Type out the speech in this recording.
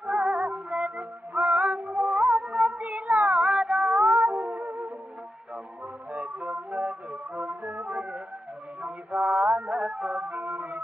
कर आँखों को दिला रात। कम है जो कर गुजरे दीवाना तो।